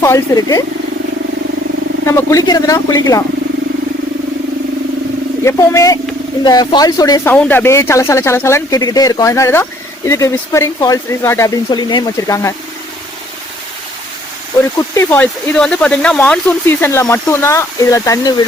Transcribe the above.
Falls இருக்கு. நம்ம குளிக்கிறதுனா குளிக்கலாம். எப்பவுமே இந்த ஃபால்ஸோடைய சவுண்ட் அப்படியே சல சல சல சலன்னு கேட்டுக்கிட்டே இருக்கும். அதனாலதான் இதுக்கு whispering falls resort அப்படின்னு சொல்லி நேம் வச்சிருக்காங்க. ஒரு குட்டி ஃபால்ஸ் இது வந்து பாத்தீங்கன்னா மான்சூன் சீசன்ல மட்டும்தான் இதுல தண்ணி விழும்.